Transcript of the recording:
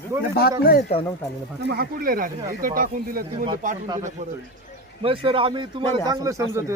भात नाही येत, नव्हतं आलेलं भात. मग हा कुठले राजमा इथं टाकून दिलं, ती म्हणजे पाठवून दिलं परत. मग सर, आम्ही तुम्हाला चांगलं समजतो.